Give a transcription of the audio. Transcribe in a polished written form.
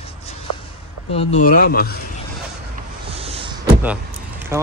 Panorama. Da. Cam.